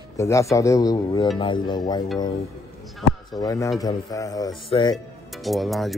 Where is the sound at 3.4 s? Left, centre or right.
Centre.